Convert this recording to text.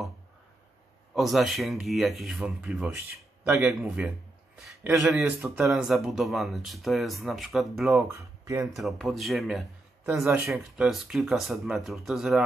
o zasięgi i jakieś wątpliwości. Tak jak mówię, jeżeli jest to teren zabudowany, czy to jest na przykład blok, piętro, podziemie, ten zasięg to jest kilkaset metrów, to jest realnie.